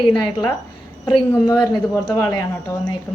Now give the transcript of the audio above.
പ്ലെയിനായിട്ടുള്ള റിങ്ങുമ്മ വരുന്ന ഇതുപോലത്തെ വളയാണ് കേട്ടോ വന്നേക്കുന്നത്.